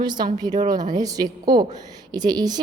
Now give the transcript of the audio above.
식물성 비료로 나뉠 수 있고, 이제 이